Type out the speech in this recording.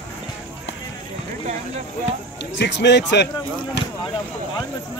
6 minutes sir.